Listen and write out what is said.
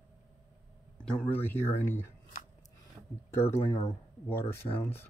Don't really hear any gurgling or water sounds.